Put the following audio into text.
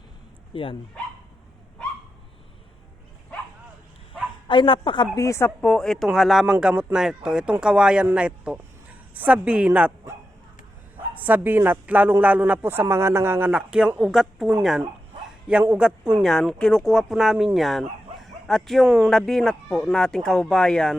Yan. Ay napakabisa po itong halamang gamot na ito, itong kawayan na ito, sa binat. Sa binat, lalong-lalo na po sa mga nanganganak. Yung ugat po niyan, kinukuha po namin yan. At yung nabinat po nating kababayan,